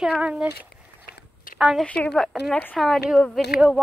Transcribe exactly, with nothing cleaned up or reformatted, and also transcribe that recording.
On this on this year, but next time I do a video.